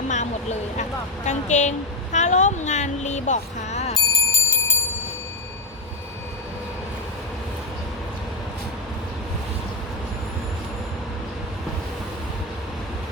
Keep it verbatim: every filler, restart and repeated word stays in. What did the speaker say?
มาหมดเลยอ่ะกางเกงผ้าล่มงานรีบอกค่ะ